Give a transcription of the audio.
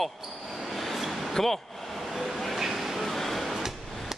Come on.